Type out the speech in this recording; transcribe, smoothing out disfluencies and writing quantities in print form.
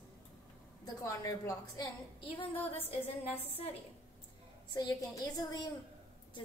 the corner blocks in, even though this isn't necessary. So you can easily just